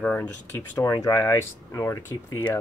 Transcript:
And just keep storing dry ice in order to keep the